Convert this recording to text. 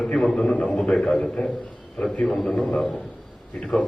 ಪ್ರತಿಯೊಂದನ್ನು ನಂಬಬೇಕಾಗುತ್ತೆ, ಪ್ರತಿಯೊಂದನ್ನು ನಾವು ಇಟ್ಕೋ.